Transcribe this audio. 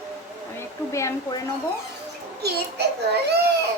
আমি একটু ব্যায়াম করে নেবো।